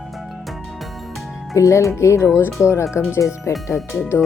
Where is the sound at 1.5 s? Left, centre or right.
Left.